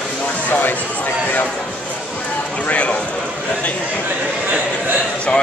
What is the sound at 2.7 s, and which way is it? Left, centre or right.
Speech, left.